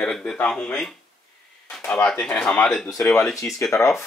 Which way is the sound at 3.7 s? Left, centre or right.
Left.